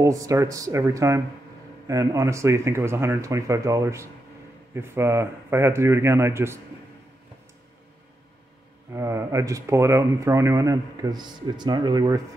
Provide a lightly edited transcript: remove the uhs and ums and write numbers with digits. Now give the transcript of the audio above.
Starts every time, and honestly, I think it was $125. If I had to do it again, I'd just pull it out and throw a new one in, because it's not really worth